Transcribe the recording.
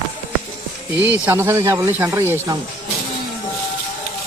ఈ సన్న సన్న చేపల్ని సెంటర్ చేసినాం.